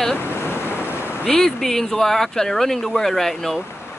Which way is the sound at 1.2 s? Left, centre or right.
Centre.